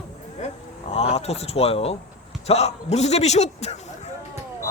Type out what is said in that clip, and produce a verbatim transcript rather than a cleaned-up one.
아, 토스 좋아요. 자, 물수제비 슛!